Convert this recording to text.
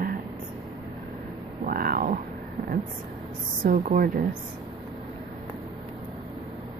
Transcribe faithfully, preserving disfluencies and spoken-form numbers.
Wow, that's so gorgeous.